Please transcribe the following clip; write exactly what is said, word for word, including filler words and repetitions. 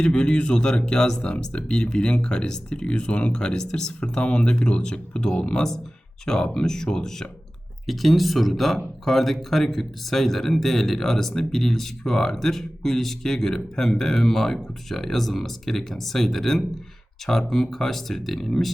bir bölü yüz olarak yazdığımızda bir birin karesidir, yüz onun karesidir. sıfır tam onda bir olacak. Bu da olmaz. Cevabımız şu olacak. İkinci soruda yukarıdaki kareköklü sayıların değerleri arasında bir ilişki vardır. Bu ilişkiye göre pembe ve mavi kutucuğa yazılması gereken sayıların çarpımı kaçtır denilmiş.